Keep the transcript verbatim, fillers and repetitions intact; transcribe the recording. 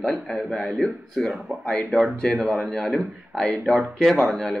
Value zero ആണ്. അപ്പോൾ I dot J എന്ന് പറഞ്ഞാലും I dot K പറഞ്ഞാലും.